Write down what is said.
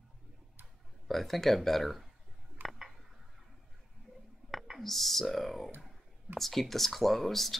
But I think I better. So let's keep this closed.